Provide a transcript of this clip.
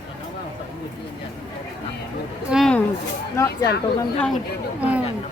เนาะ ย่านตกนำทาง